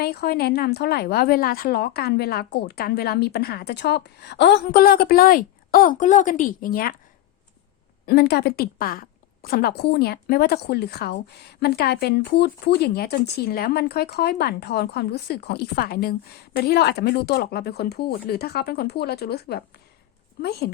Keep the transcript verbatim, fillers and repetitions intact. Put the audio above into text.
ไม่ค่อยแนะนำเท่าไหร่ว่าเวลาทะเลาะกันเวลาโกรธกันเวลามีปัญหาจะชอบ เออก็เลิกกันไปเลย เออ ก็เลิกกันดิอย่างเงี้ย มันกลายเป็นติดปากสำหรับคู่เนี้ย ไม่ว่าจะคุณหรือเขา มันกลายเป็นพูดพูดอย่างเงี้ยจนชินแล้วมันค่อยๆ บั่นทอนความรู้สึกของอีกฝ่ายหนึ่งโดยที่เราอาจจะไม่รู้ตัวหรอกเราเป็นคนพูด หรือถ้าเขาเป็นคนพูดเราจะรู้สึกแบบ ไม่เห็น